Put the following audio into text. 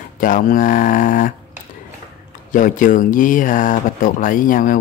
Trộn dồi trường với bạch tuộc lại với nhau nha.